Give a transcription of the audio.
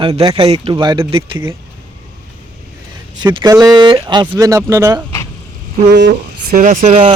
আমি দেখাই একটু বাইরের দিক থেকে। শীতকালে আসবেন আপনারা, পুরো সেরা সেরা।